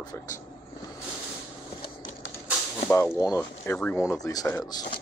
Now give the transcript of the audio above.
Perfect. I'm gonna buy one of every one of these hats.